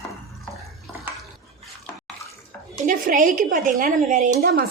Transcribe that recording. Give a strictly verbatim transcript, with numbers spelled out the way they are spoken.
இந்த ஃப்ரைக்கு பார்த்திங்கன்னா நம்ம வேறு எந்த மசாலா.